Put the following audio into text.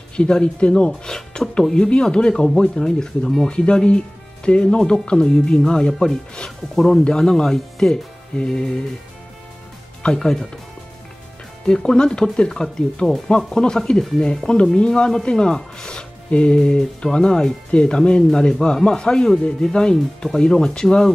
左手の、ちょっと指はどれか覚えてないんですけども、左手のどっかの指がやっぱりほころんで穴が開いて、買い替えたと。で、これなんで取ってるかっていうと、この先ですね、今度右側の手が、穴開いてダメになれば、左右でデザインとか色が違う。